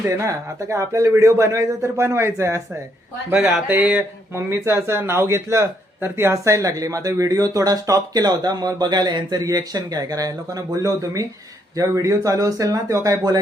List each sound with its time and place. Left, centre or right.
0.1 s speech: right
3.7 s speech: right
4.4 s a man's voice: right